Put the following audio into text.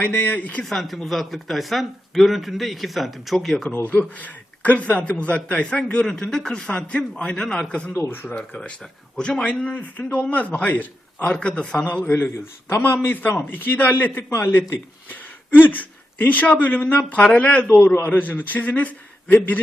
Aynaya 2 santim uzaklıktaysan görüntünde 2 santim. Çok yakın oldu. 40 santim uzaktaysan görüntünde 40 santim aynanın arkasında oluşur arkadaşlar. Hocam aynanın üstünde olmaz mı? Hayır. Arkada sanal öyle görürsün. Tamam mıyız? Tamam. 2'yi de hallettik mi? Hallettik. 3. İnşa bölümünden paralel doğru aracını çiziniz ve